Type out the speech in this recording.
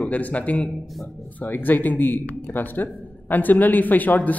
There is nothing exciting the capacitor. And similarly, if I short this